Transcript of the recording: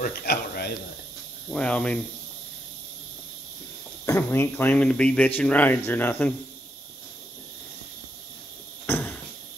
Work out right. Well, I mean, we ain't claiming to be bitching rides or nothing.